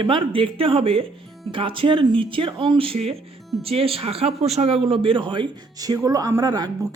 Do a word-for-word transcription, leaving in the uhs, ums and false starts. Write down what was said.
এবার দেখতে হবে গাছের নিচের অংশে যে শাখা প্রশাখাগুলো বের হয় সেগুলো আমরা রাখবো।